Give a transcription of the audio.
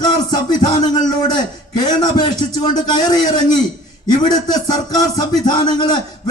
സംവിധാനങ്ങളിലൂടെ കേണപേക്ഷിച്ചുകൊണ്ട് കയറിയിറങ്ങി ഇവിടുത്തെ സർക്കാർ സംവിധാനങ്ങളെ.